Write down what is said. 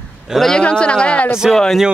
Unajua kila mtu anaangalia na level Sio.